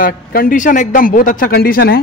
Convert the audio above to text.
Condition एकदम बहुत अच्छा कंडीशन है।